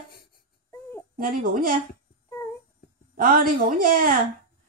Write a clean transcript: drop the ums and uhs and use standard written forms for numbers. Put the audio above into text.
Nha, đi ngủ nha. Đi ngủ nha.